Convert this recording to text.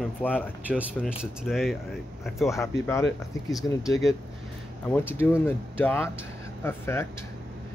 And flat. I just finished it today. I feel happy about it. I think he's going to dig it. I went to doing the dot effect.